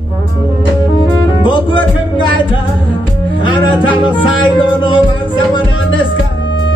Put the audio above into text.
僕は考えた。あなたの最後の晩餐は何ですか？